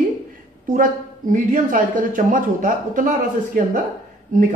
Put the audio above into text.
पूरा medium size का जो चम्मच होता है उतना रस इसके अंदर निकाल।